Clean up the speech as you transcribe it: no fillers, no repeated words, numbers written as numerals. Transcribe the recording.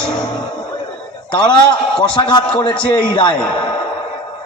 তারা কষাঘাত করেছে এই রায়ে।